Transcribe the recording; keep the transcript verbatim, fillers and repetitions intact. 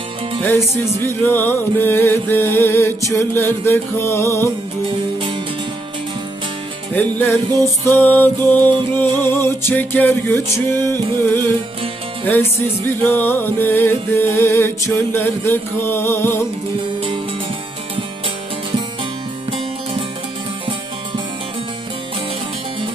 Elsiz viranede çöllerde kaldım. Eller dosta doğru çeker göçünü, elsiz viranede çöllerde kaldım.